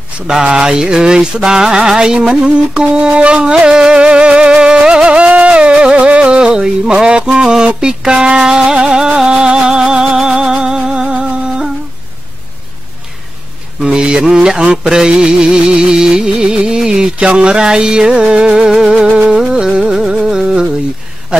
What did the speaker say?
ស្ដាយអើយស្ដាយមិនគួងអើយមកពីកា មានអ្នកព្រៃចង់រៃអើយ។